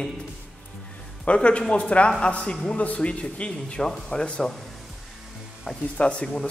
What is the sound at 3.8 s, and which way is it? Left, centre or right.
Speech, centre.